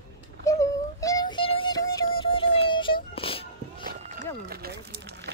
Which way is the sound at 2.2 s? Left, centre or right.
Centre.